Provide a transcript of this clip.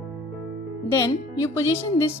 Then you position this